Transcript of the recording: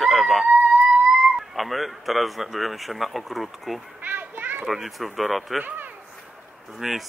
Ewa. A my teraz znajdujemy się na ogródku rodziców Doroty. W miejscu.